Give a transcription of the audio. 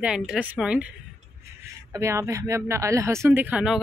The entrance point. अब यहाँ पे हमें अपना अल हसन दिखाना होगा।